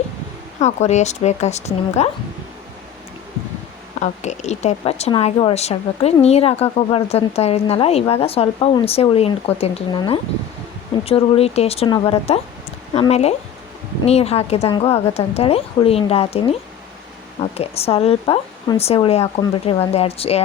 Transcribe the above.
ಹಾಕೋರಿ ಎಷ್ಟು ಬೇಕಷ್ಟು ನಿಮ್ಗೆ. ಓಕೆ, ಈ ಟೈಪ ಚೆನ್ನಾಗಿ ಒಳಸಾಡ್ಬೇಕು ರೀ. ನೀರು ಹಾಕಕ್ಕೆ ಹೋಗ್ಬಾರ್ದು ಅಂತ ಹೇಳಿದ್ನಲ್ಲ. ಇವಾಗ ಸ್ವಲ್ಪ ಹುಣಸೆ ಹುಳಿ ಹಿಂಡ್ಕೋತೀನಿ ರೀ ನಾನು. ಒಂಚೂರು ಹುಳಿ ಟೇಸ್ಟೂ ಬರುತ್ತೆ, ಆಮೇಲೆ ನೀರು ಹಾಕಿದಂಗೂ ಆಗುತ್ತೆ ಅಂತೇಳಿ ಹುಳಿ ಹಿಂಡಾತೀನಿ. ಓಕೆ, ಸ್ವಲ್ಪ ಹುಣಸೆ ಹುಳಿ ಹಾಕೊಂಬಿಡ್ರಿ ಒಂದು ಎರಡು.